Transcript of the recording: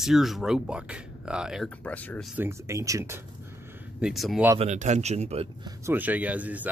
Sears Roebuck air compressor. This thing's ancient. Needs some love and attention, but I just want to show you guys these.